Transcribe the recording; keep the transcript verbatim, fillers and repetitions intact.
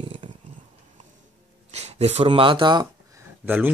Ed è formata dall'unione.